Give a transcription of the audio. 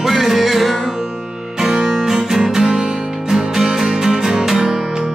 With you.